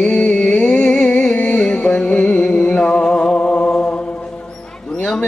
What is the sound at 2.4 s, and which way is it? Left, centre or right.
Mantra, centre.